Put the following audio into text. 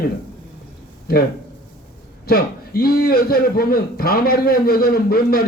예. 자, 이 여자를 보면 다말이라는 여자는 뭔 말이에요?